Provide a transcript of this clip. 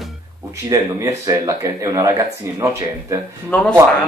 Uccidendo Myrcella, che è una ragazzina innocente, nonostante.